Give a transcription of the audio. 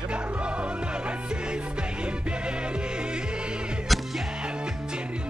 Корона Российской империи. Екатерина.